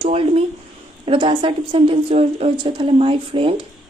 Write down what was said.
Told me, এটা তো assertive sentence হয়েছে। তাহলে my friend.